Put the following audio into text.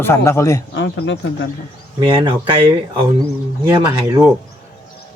สั้นนะพอลี่ เอาสรุปสั้นๆค่ะ แม่นเอาไก่เอาเงี้ยมาให้ลูก